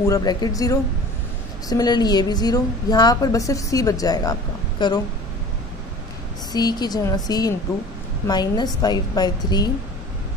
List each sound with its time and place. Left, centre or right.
0.0 s a woman's voice: centre
6.5 s a woman's voice: centre